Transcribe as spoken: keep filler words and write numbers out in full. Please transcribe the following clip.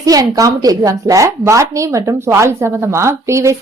And competitive எக்ஸாம்ஸ்ல botany மற்றும் zoology சம்பந்தமா previous.